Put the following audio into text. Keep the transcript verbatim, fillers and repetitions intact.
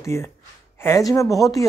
है। हैज में बहुत ही।